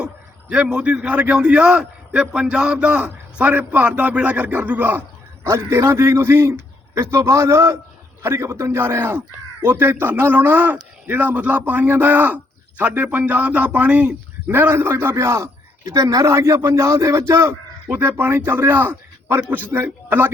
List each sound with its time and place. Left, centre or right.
0.0 s a sound: centre
1.0 s a man's voice: right
5.4 s a man's voice: right
14.5 s a man's voice: right
15.8 s speech: right
16.2 s a man's voice: right